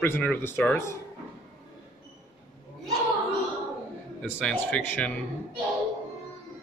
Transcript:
Prisoner of the Stars, a science fiction.